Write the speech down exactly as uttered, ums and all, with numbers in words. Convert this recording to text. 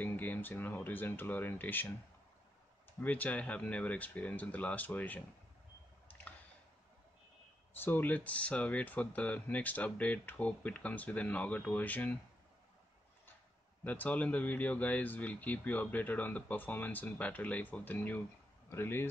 Games in a horizontal orientation, which I have never experienced in the last version. So let's uh, wait for the next update. Hope it comes with a Nougat version. That's all in the video, guys. We'll keep you updated on the performance and battery life of the new release.